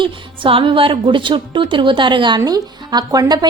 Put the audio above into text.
స్వామివారు గుడి చుట్టూ తిరుగుతారు కానీ ఆ కొండపై.